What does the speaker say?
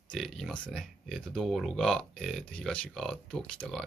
ていますね。道路が、東側と北側。